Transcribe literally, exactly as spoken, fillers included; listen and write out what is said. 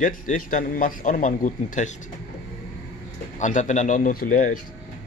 Jetzt ist, dann machst du auch nochmal einen guten Test. Anstatt wenn er noch nur zu leer ist.